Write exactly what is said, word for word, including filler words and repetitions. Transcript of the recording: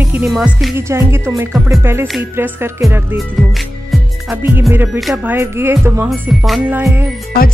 की नमाज के लिए जाएंगे तो मैं कपड़े पहले से ही प्रेस करके रख देती हूँ। अभी ये मेरा बेटा बाहर गया है तो वहाँ से पान लाए हैं। आज।